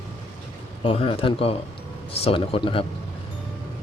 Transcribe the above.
ร5ท่านก็สวรรคตนะครับ